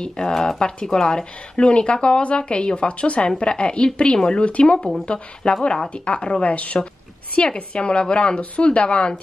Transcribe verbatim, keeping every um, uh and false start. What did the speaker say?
Eh, particolare. L'unica cosa che io faccio sempre è il primo e l'ultimo punto lavorati a rovescio, sia che stiamo lavorando sul davanti.